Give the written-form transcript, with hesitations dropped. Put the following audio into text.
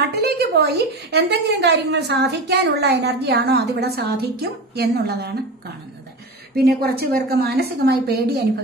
നാട്ടിലേക്ക് പോയി എന്തെങ്കിലും കാര്യങ്ങൾ സാധിക്കാനുള്ള എനർജിയാണോ അതിവിടെ സാധിക്കും എന്നുള്ളതാണ് കാണുന്നത്. പിന്നെ കുറച്ചു പേർക്ക് മാനസികമായി പേടി.